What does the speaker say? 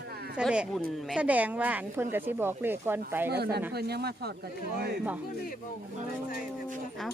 แสดง เบิดบุญแหม แสดงว่าอันเพิ่นก็สิบอกเลขก่อนไปแล้ว เมื่อนั้น สนะ เพิ่นยังมาทอดกระถิ่น บอกเอา